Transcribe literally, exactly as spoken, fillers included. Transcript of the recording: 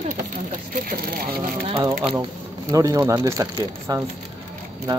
らが参加しとったらもう危なくない？あの、あの、ノリの何でしたっけ、三、な。